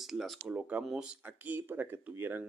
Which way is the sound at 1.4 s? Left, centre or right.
Right.